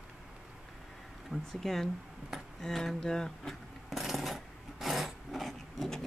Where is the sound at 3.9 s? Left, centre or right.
Centre.